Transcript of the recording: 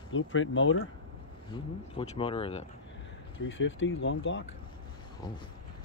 Blueprint motor. Which motor is it? 350 long block. Cool.